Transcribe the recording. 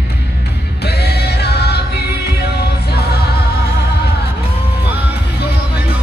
Meravigliosa, ma come.